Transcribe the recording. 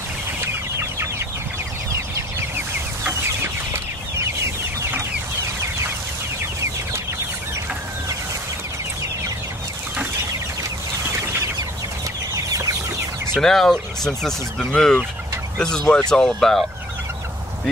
So now, since this has been moved, this is what it's all about.